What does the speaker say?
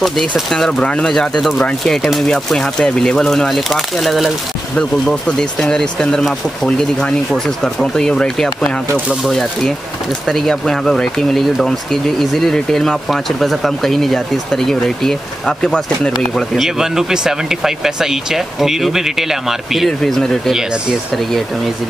तो देख सकते हैं अगर ब्रांड में जाते हैं तो ब्रांड की आइटम में भी आपको यहाँ पे अवेलेबल होने वाली काफ़ी अलग अलग। बिल्कुल दोस्तों देखते हैं अगर इसके अंदर मैं आपको खोल के दिखाने की कोशिश करता हूँ तो ये वैरायटी आपको यहाँ पे उपलब्ध हो जाती है। इस तरह की आपको यहाँ पे वैरायटी मिलेगी डोम्स की, जो इजीली रिटेल में आप 5 रुपये से कम कहीं नहीं जाती। इस तरह की वैरायटी है। आपके पास कितने रुपये की पड़ती है? ये 1 रुपये 75 पैसा ईच है, 3 रुपये retail MRP। 3 rupees में रिटेल हो जाती है इस तरह की आइटम इजीली।